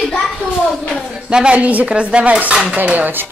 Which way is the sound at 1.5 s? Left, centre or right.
Right.